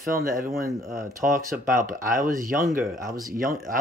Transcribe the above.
Film that everyone talks about, but I was younger. I was young.